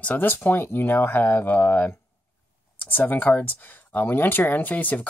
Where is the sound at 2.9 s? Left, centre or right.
Left.